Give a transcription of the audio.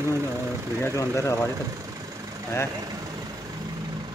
भैया जो अंदर आवाज़ तक आया है।